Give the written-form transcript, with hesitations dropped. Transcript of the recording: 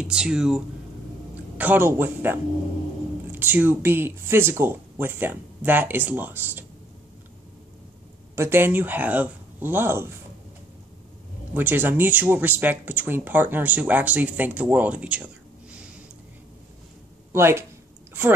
To cuddle with them, to be physical with them. That is lust. But then you have love, which is a mutual respect between partners who actually think the world of each other. Like, for